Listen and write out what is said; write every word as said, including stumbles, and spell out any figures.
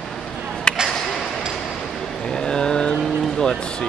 And let's see.